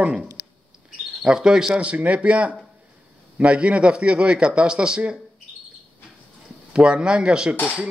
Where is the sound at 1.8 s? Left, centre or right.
Right.